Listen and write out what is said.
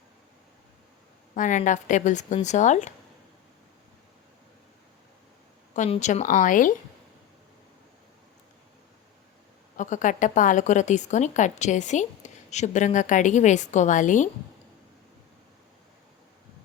1.5 table spoon salt, కొంచెం oil, ఒక కట్ట పాలకూర తీసుకొని కట్ చేసి శుభ్రంగా కడిగి వేసుకోవాలి.